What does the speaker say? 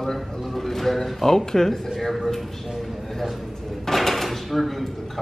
A little bit better. Okay. It's an airbrush machine, and it helps me to distribute the color.